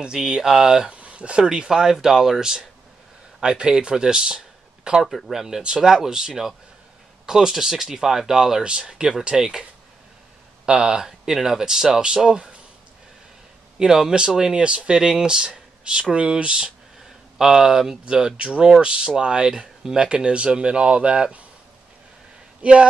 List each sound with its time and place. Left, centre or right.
0.0 s speech: centre
0.9 s a sound: right
1.4 s speech: centre
3.3 s speech: right
5.0 s speech: centre
6.0 s speech: centre
8.6 s speech: right
13.7 s speech: centre
17.4 s speech: centre
19.8 s speech: centre
20.1 s speech: right
22.6 s speech: right